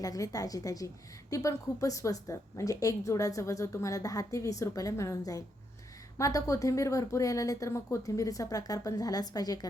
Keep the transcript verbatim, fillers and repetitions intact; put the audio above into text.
लागले ताजी ताजी, ती पण खूपच स्वस्त, म्हणजे एक जोडा जवळजवळ तुम्हाला दहा ते वीस रुपयाला मिळून जाईल. मग आता कोथिंबीर भरपूर यायला लागले तर मग कोथिंबीरीचा प्रकार पण झालाच पाहिजे का.